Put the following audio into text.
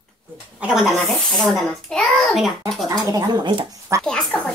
Hay que aguantar más, ¿eh? Hay que aguantar más. Venga, la potada que he pegado un momento. ¡Qué asco, joder!